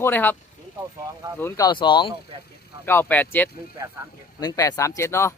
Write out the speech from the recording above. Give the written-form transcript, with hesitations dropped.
ทษนะครับ 092 ครับ 092 987 ครับ 987 1837 1837 เนาะ